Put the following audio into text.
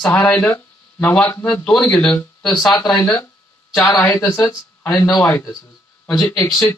6 राहिलं, 9तनं 2 गेलं तर 7 राहिलं, 4 आहे तसंच आणि 9 आहे तसंच, म्हणजे 100.